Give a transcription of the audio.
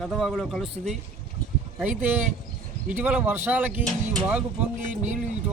పెదవాగులో కలుస్తుంది. అయితే ఇటీవల వర్షాలకి ఈ వాగు పొంగి నీళ్లు ఇటు